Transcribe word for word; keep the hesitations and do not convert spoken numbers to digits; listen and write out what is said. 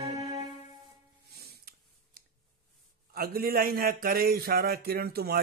अगली लाइन है करे इशारा किरण तुम्हारी।